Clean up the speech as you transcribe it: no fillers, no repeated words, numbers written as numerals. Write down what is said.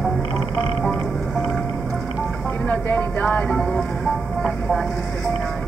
Even though Daddy died in Louisville back in 1979.